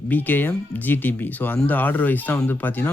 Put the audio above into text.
BKM, GTB. So அந்த order wise தான் வந்து பார்த்தீங்கன்னா.